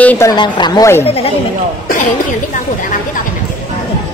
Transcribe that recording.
2-6។